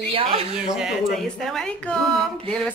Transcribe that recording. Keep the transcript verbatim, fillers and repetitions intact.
هي جات. السلام عليكم، كي دايرة؟